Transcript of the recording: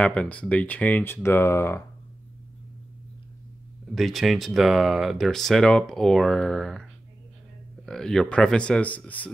Happens. They change their setup or your preferences.